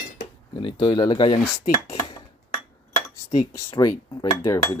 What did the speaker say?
Ganito ilalagay ang stick. Stick straight right there with